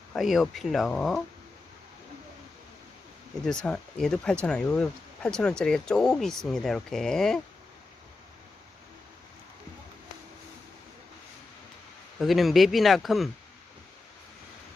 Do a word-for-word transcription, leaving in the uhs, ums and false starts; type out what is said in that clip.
파이어 필러. 얘도 사, 얘도 팔천 원. 요 팔천 원짜리가 쭉 있습니다. 이렇게. 여기는 메비나 금.